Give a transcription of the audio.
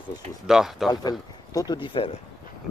Sus. Da. Altfel, totul diferă.